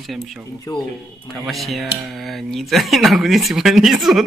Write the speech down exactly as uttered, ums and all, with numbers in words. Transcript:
他妈些，你这哪个你这么你说。